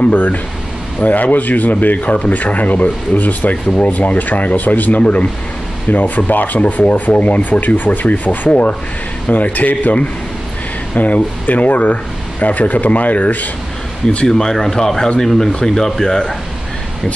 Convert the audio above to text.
Numbered. I was using a big carpenter's triangle, but it was just like the world's longest triangle, so I just numbered them, you know, for box number 4, 4, 1, 4, 2, 4, 3, 4, 4, and then I taped them, and I, in order, after I cut the miters. You can see the miter on top hasn't even been cleaned up yet. You can